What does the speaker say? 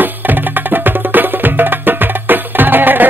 (no speech)